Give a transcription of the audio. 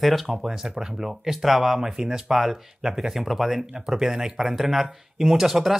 Como pueden ser, por ejemplo, Strava, MyFitnessPal, la aplicación propia de Nike para entrenar y muchas otras.